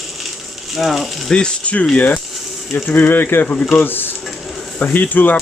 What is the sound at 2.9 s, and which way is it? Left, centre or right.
Speech, left.